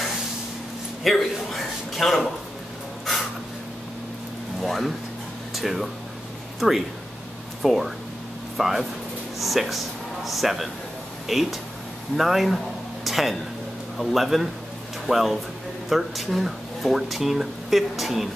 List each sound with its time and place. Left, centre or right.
1.0 s speech: centre
4.6 s speech: centre
5.5 s a sound: centre
6.6 s speech: centre
7.6 s speech: centre